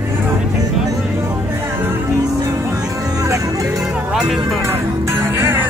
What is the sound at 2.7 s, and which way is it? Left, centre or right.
Music, right.